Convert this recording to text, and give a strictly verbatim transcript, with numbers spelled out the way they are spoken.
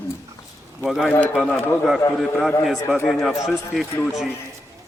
Błagajmy Pana Boga, który pragnie zbawienia wszystkich ludzi.